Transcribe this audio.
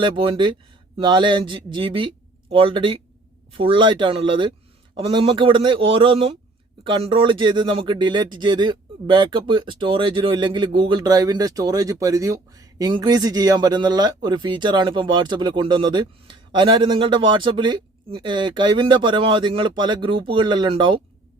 4.45 GB already ഫുള്ളായിട്ടാണുള്ളത്. അപ്പോൾ നമുക്ക് ഇവിടുന്ന് ഓരോന്നും കൺട്രോൾ ചെയ്ത് നമുക്ക് ഡിലീറ്റ് ചെയ്ത് ബാക്കപ്പ് സ്റ്റോറേജിലോ ഇല്ലെങ്കിൽ ഗൂഗിൾ ഡ്രൈവിന്റെ സ്റ്റോറേജ് പരിധിയും ഇൻക്രീസ് ചെയ്യാൻ പറ്റുന്നുള്ള ഒരു ഫീച്ചറാണ് ഇപ്പം വാട്സപ്പിൽ കൊണ്ടുവന്നത്. അതിനായിട്ട് നിങ്ങളുടെ വാട്സപ്പിൽ കഴിവിന്റെ പരമാവധി നിങ്ങൾ പല ഗ്രൂപ്പുകളിലെല്ലാം ഉണ്ടാവും.